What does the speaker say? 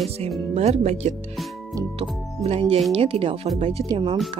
Desember budget untuk belanjanya tidak over budget ya Mam.